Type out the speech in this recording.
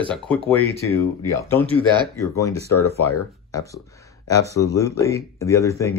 It's a quick way to, yeah, don't do that. You're going to start a fire. Absolutely. Absolutely. And the other thing